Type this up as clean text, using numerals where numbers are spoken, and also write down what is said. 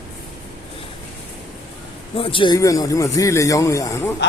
နော်အကျယ်ကြီးပဲနော်ဒီမှာဈေးလည်းရောင်းလို့ရနော်။